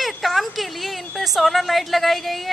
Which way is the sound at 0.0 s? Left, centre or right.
Centre.